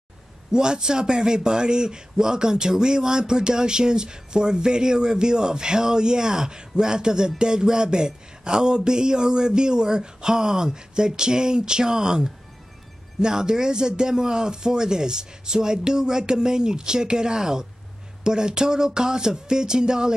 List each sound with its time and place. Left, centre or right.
0.5 s a man's voice: right